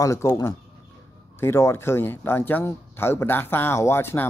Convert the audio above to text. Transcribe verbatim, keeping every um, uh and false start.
លគោកហ្នឹង គេរកអត់ឃើញទេ។ ដល់អញ្ចឹងត្រូវបដាសារាល់ឆ្នាំ។